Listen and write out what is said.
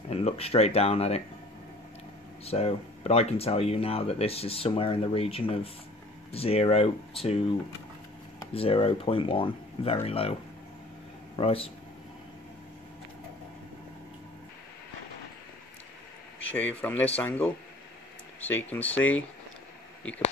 And look straight down at it. So, but I can tell you now that this is somewhere in the region of 0 to 0.1, very low. Right. Show you from this angle, so you can see, you could